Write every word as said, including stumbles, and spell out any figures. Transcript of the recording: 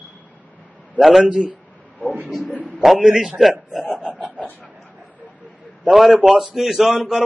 લાલનજી, home minister, તમારે બોસનું સહન કરવું.